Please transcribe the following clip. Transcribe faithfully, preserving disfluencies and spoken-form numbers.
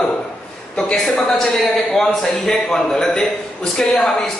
होगा। तो कैसे पता चलेगा कि कौन सही है कौन गलत है? उसके लिए हमें इस